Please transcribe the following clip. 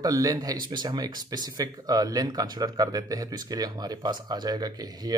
Length है, इसमें से हम एक specific length consider कर देते हैं, तो इसके लिए हमारे पास आ जाएगा कि।